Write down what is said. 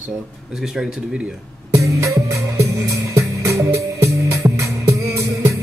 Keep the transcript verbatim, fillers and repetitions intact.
So let's get straight into the video.